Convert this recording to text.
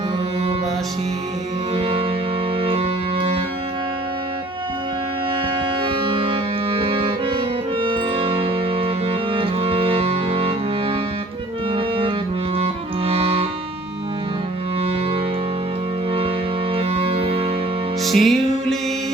বাসি। শিউলি।